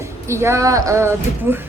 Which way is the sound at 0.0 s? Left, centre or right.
Centre.